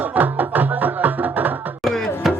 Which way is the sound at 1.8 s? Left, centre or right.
Centre.